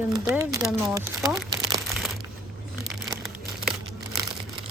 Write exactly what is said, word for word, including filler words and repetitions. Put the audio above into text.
дев'яносто.